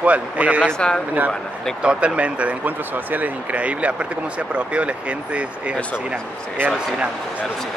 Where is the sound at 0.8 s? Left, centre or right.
Centre.